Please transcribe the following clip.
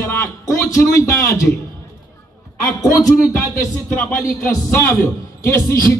Será a continuidade desse trabalho incansável que esse